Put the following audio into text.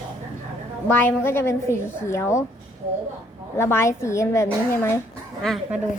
ใบมันก็จะเป็นสีเขียว ระบายสีกันแบบนี้ใช่ไหมอ่ะ มาดู